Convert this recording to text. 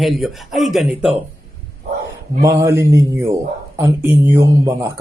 Ay ganito: "Mahalin ninyo ang inyong mga